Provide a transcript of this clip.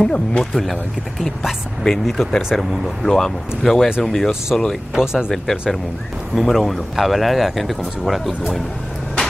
Una moto en la banqueta, ¿qué le pasa? Bendito tercer mundo, lo amo. Luego voy a hacer un video solo de cosas del tercer mundo. Número 1, hablar a la gente como si fuera tu dueño.